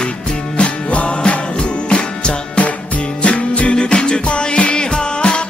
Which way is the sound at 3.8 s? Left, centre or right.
Left.